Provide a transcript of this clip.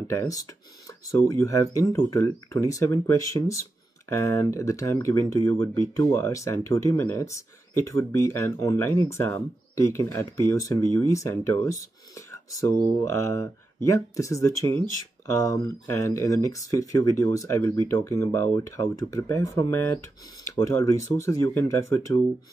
Test. So you have in total 27 questions, and the time given to you would be 2 hours and 30 minutes. It would be an online exam taken at Pearson VUE centers. So yeah, this is the change. And in the next few videos, I will be talking about how to prepare for MAT, what all resources you can refer to.